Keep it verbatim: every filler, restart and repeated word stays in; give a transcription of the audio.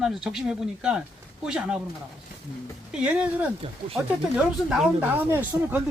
하면서 적심해 보니까 꽃이 안 와보는 거라고. 얘네들은 어쨌든 여름순 나온 다음에 순을 건드.